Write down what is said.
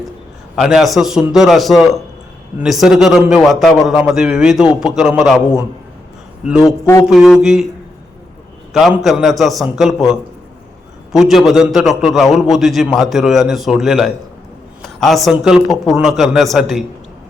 आणि असं सुंदर असं निसर्गरम्य वातावरणामध्ये विविध उपक्रम राबवून लोकोपयोगी काम करण्याचा संकल्प पूज्य भदंत डॉक्टर राहुल बोधीजी महाथेरो यांनी सोडलेला आहे. हा संकल्प पूर्ण करण्यासाठी.